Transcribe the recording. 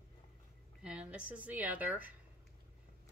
And this is the other.